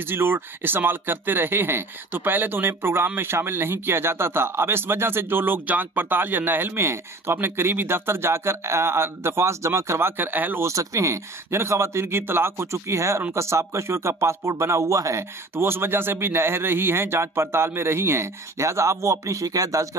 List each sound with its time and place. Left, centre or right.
0.0 s a man's voice: right
10.6 s a man's voice: right
15.5 s a man's voice: right